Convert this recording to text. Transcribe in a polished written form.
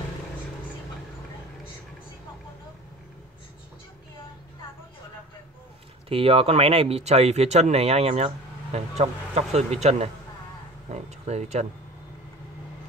Thì con máy này bị chày phía chân này nha anh em nhá. Đây, chóc sơn phía chân này. Đấy, chóc sơn phía chân.